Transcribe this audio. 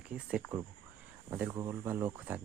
Set করব। আমাদের গোল বা লক্ষ্য থাকবে।